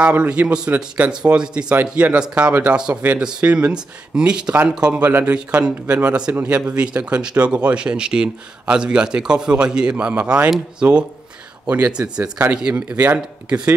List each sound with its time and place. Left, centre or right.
0.0 s a man's voice: centre